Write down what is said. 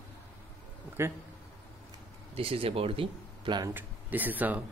Okay, this is about the plant. This is a